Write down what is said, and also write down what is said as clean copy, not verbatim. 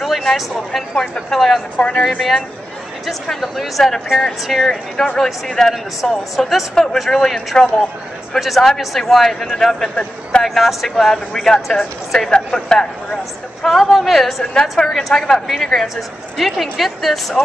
Really nice little pinpoint papillae on the coronary band. You just kind of lose that appearance here, and you don't really see that in the sole. So this foot was really in trouble, which is obviously why it ended up at the diagnostic lab, and we got to save that foot back for us. The problem is, and that's why we're going to talk about venograms, is you can get this